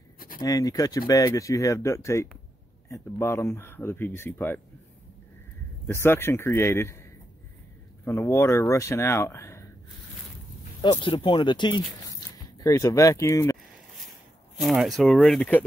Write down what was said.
And you cut your bag that you have duct tape at the bottom of the PVC pipe. The suction created from the water rushing out up to the point of the T creates a vacuum. All right, so we're ready to cut the